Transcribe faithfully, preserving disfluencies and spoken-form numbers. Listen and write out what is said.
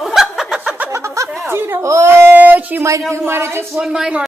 Do you know why? Oh, she might, you might have just won my heart.